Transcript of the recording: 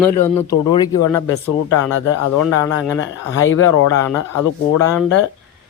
ഒന്നിലൊന്ന് തൊടുപുഴയ്ക്ക് വേണ്ട ബസ് റൂട്ടാണത്. അതുകൊണ്ടാണ് അങ്ങനെ ഹൈവേ റോഡാണ്. അത് കൂടാണ്ട്.